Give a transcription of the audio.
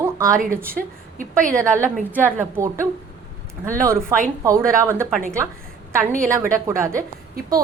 ஆறிடுச்சு. இப்போ இதை நல்லா மிக்ஜாரில் போட்டு நல்ல ஒரு ஃபைன் பவுடராக வந்து பண்ணிக்கலாம். தண்ணியெல்லாம் விடக்கூடாது. இப்போ.